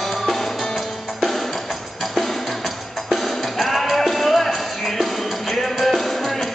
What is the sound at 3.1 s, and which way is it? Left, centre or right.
Music, centre.